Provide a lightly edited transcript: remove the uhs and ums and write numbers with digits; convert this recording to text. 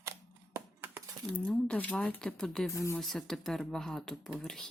Ну, давайте подивимося тепер багатоповерхівки.